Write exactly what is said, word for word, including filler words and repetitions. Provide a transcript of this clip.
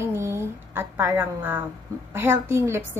Shiny at parang uh, healthy yung lips.